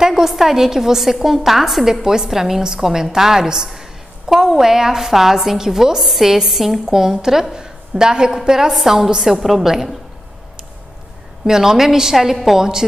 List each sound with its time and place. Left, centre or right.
0.0 s a sound: centre
0.3 s a woman's voice: centre
2.0 s a woman's voice: centre
9.4 s a woman's voice: centre
11.4 s a woman's voice: centre